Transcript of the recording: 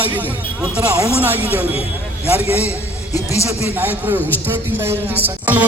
ಆಗಿದೆ, ಒಂಥರ ಅವಮಾನ ಆಗಿದೆ ಅವ್ರಿಗೆ. ಯಾರಿಗೆ? ಈ ಬಿಜೆಪಿ ನಾಯಕರು ಸ್ಟೇಟ್ ಇಂದ.